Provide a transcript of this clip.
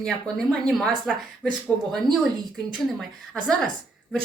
Ніякого немає, ні масла вершкового, ні олійки, нічого немає. А зараз.